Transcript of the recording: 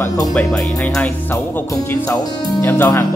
07722 60096. Em giao hàng.